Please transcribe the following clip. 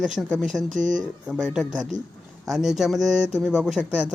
Election कमिशनची बैठक झाली आणि याच्यामध्ये तुम्ही बघू शकता याचा.